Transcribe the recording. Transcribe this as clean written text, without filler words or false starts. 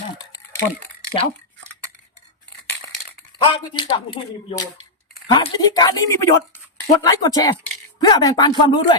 คนแจ๋ว หากวิธีการนี้มีประโยชน์ หากวิธีการนี้มีประโยชน์ กดไลค์กดแชร์ เพื่อแบ่งปันความรู้ด้วย